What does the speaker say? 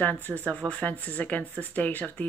Of offences against the state of the